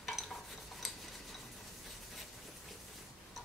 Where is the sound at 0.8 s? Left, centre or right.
Centre.